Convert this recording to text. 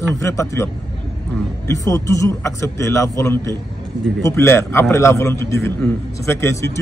Un vrai patriote, il faut toujours accepter la volonté Divine. Populaire après la volonté divine. Su fekkee si.